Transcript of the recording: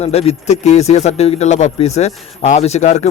വിത്ത് KCA certificate ഉള്ള puppies ആവശ്യക്കാർക്ക്.